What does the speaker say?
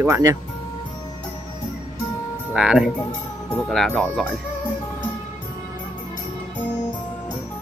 Các bạn nhé. Lá này, có một cái lá đỏ rọi này.